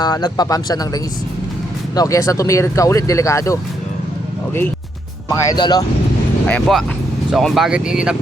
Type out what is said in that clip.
Nagpapamsa ng langis. No, kaysa tumirik ka ulit, delikado. Okay. Mga idol, oh. Ayan po. So kung bakit hindi